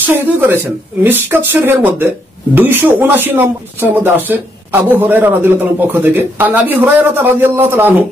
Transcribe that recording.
উৎসাহিত করেছেন। মিশকাত শরীফের মধ্যে 279 নম্বর মধ্যে আসছে আবু হুরায়রা রাদিয়াল্লাহু তাআলার পক্ষ থেকে, আন আবি হুরায়রা রাদিয়াল্লাহু তাআলা আনহু।